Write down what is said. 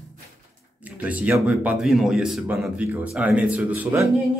То есть я бы подвинул, если бы она двигалась. А, имеется в виду сюда? Не.